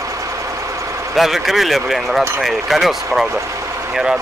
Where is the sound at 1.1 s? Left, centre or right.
Centre.